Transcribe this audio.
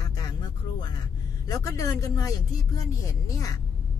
กลางเมื่อครู่อะค่ะแล้วก็เดินกันมาอย่างที่เพื่อนเห็นเนี่ย